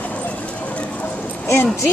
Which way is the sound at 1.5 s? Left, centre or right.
Left.